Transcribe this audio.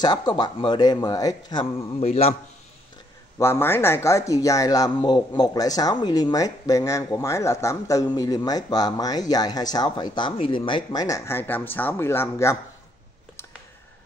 Sáp các bạn, MDMX 25. Và máy này có chiều dài là 1106 mm, bề ngang của máy là 84 mm và máy dài 26,8 mm, máy nặng 265 g.